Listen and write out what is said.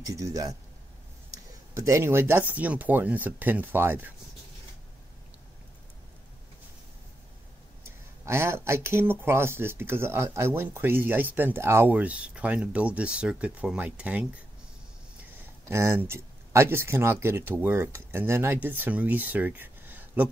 To do that. But anyway, that's the importance of pin 5. I came across this because I went crazy. I spent hours trying to build this circuit for my tank, and I just cannot get it to work. And then I did some research, looked